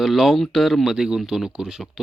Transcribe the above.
Long टर्ममध्ये गुंतवणूक करू शकतो.